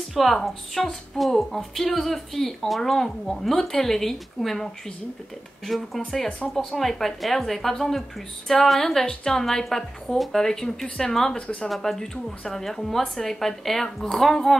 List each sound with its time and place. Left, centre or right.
0.1 s speech: centre
5.7 s speech: centre
11.3 s speech: left
11.7 s speech: centre